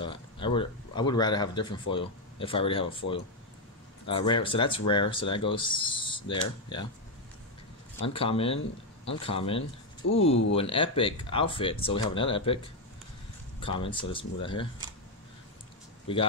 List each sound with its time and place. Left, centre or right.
0.0 s speech: centre
4.1 s speech: centre
8.1 s speech: centre
13.6 s speech: centre
16.1 s speech: centre